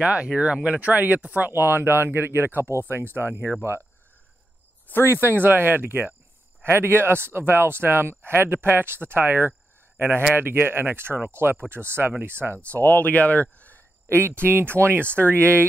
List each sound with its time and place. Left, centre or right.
0.0 s speech: right
4.8 s speech: left
5.1 s speech: right
12.5 s speech: left
14.0 s speech: right